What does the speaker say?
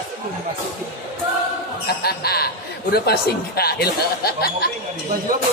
Udah pasti enggak. Bang Bobi nggak di.